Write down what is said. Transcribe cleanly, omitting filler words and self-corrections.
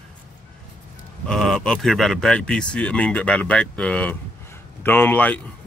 Up here by the back BC, I mean by the back dome light.